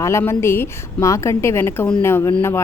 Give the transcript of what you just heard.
చాలామంది మాకంటే వెనక ఉన్న.